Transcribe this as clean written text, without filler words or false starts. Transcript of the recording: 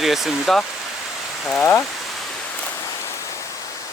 드리겠습니다. 자.